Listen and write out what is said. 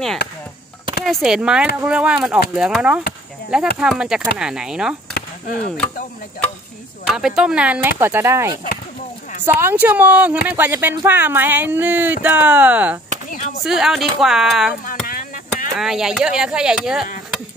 เนี่ย แค่เศษไม้เราก็เรียกว่ามันออกเหลืองแล้วเนาะแล้วถ้าทำมันจะขนาดไหนเนาะ ต้มแล้วจะออกสีสวย ไปต้มนานไหมกว่าจะได้ 2 ชั่วโมงค่ะ 2 ชั่วโมงแม่กว่าจะเป็นผ้าไหมไอ้นี่เตอร์ ซื้อเอาดีกว่า ต้มเอาน้ำนะคะ อย่าเยอะนะคะอย่าเยอะ